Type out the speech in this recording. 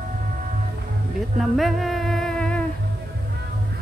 Vietnam.